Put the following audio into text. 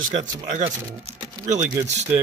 I got some really good sticks.